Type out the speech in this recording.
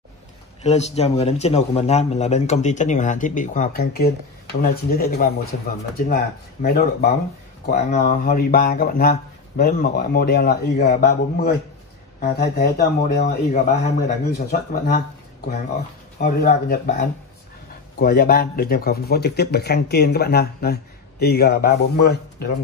Hello, xin chào mọi người đến channel của mình ha. Mình là bên công ty trách nhiệm hữu hạn thiết bị khoa học Khang Kiên. Hôm nay xin giới thiệu cho các bạn một sản phẩm, đó chính là máy đo độ bóng của hãng Horiba các bạn ha. Với mẫu model là IG340, thay thế cho model IG320 đã ngưng sản xuất các bạn ha, của hãng Horiba của Nhật Bản, của Japan, được nhập khẩu phân phối trực tiếp bởi Khang Kiên các bạn ha. Đây, IG340.